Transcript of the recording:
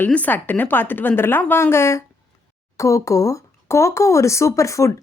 சட்டுன்னு பார்த்துட்டு வந்துடலாம் வாங்க. கோகோ ஒரு சூப்பர் ஃபுட்.